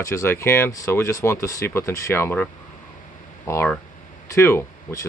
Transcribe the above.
Much as I can. So we just want to see potentiometer R2, which is